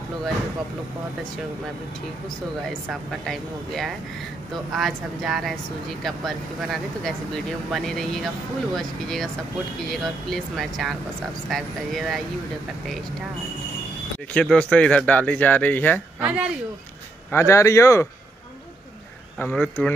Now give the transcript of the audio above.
लोग I hope आप लोग बहुत अच्छे होंगे, मैं भी ठीक हूँ। सो गाइस शाम का टाइम हो गया है, तो आज हम जा रहे हैं सूजी का बर्फ़ी बनाने। तो गाइस वीडियो में बने रहिएगा, फुल वॉच कीजिएगा, सपोर्ट कीजिएगा और प्लीज़ मेरे चैनल को सब्सक्राइब करिएगा। ये वीडियो करते हैं स्टार्ट। देखिए दोस्तों इधर डाली जा रही है। कहाँ जा रही हो? कहाँ जा रही हो? अमरूद तोड़ने।